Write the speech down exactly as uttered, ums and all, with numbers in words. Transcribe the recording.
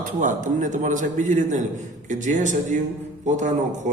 અથવા તમને તમારા સાહેબ બીજી રીતના કે જે સજીવ પોતાનો ખોરાક.